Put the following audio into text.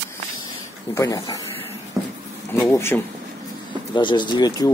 Непонятно. Ну, в общем, даже с 9.